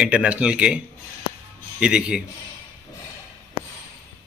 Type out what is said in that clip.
International के। ये देखिए।